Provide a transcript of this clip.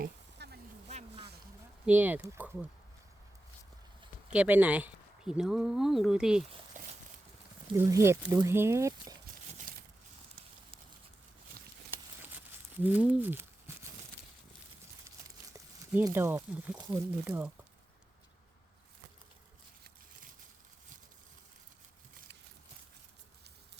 ถ้ามันอยู่บ้านมันมากับคุณแล้ว เนี่ยทุกคน แกไปไหน พี่น้องดูดิ ดูเห็ด ดูเห็ด นี่ เนี่ยดอกนะทุกคนดูดอก